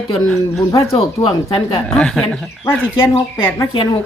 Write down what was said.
จนบุญพระโศกท่วงฉันก็เอาเขียนว่าสิเขียน68มาเขียน